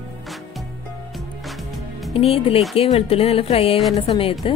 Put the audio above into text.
ഇനി ഇതിലേക്ക് വെളുത്തുള്ളി നല്ല ഫ്രൈ ആയി വരുന്ന സമയത്ത്